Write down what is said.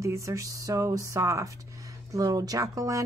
These are so soft. Little jack-o'-lantern.